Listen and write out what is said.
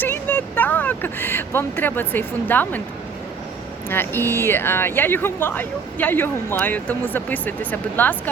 Чи не так? Вам треба цей фундамент. І я його маю, тому записуйтеся, будь ласка.